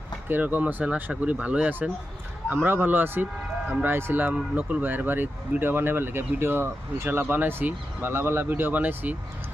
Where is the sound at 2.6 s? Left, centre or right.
Right.